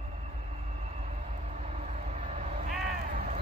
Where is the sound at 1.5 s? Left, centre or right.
Right.